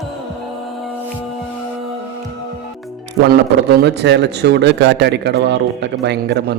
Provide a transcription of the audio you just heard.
വണ്ണപ്പുറത്തുനിന്ന് ചേലച്ചൂട്, കാറ്റാടിക്കടവ് ആ റൂട്ടൊക്കെ ഭയങ്കര